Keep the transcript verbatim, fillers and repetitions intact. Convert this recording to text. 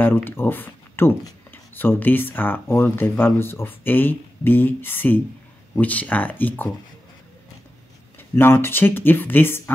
Root of two. So these are all the values of A, B, C which are equal. Now to check if this